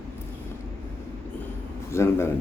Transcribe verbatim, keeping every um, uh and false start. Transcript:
부상당한.